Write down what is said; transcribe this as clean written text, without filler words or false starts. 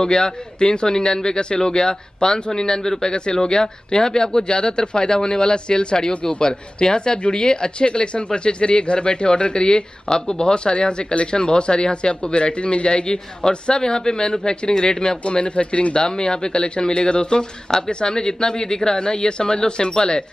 हो गया, 399 का सेल हो गया, 599 रुपए का सेल हो गया। तो यहाँ पे आपको ज्यादातर फायदा होने वाला सेल साड़ियों के ऊपर। तो यहाँ से आप जुड़िए, अच्छे कलेक्शन परचेज करिए, घर बैठे ऑर्डर करिए, आपको बहुत सारे यहाँ से कलेक्शन, बहुत सारे यहाँ से आपको वेराइटीज मिल जाएगी। और सब यहाँ पे मैन्युफैक्चरिंग रेट में आपको मैन्युफैक्चरिंग दाम में यहाँ पे कलेक्शन मिलेगा। दोस्तों आपके सामने जितना भी दिख रहा है ना, ये समझ लो सिंपल है।